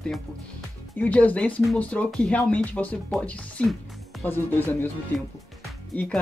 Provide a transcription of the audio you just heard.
Tempo. E o Just Dance me mostrou que realmente você pode sim fazer os dois ao mesmo tempo. E, cara,